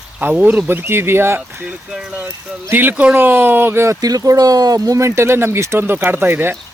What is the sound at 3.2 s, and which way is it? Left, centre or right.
Speech, right.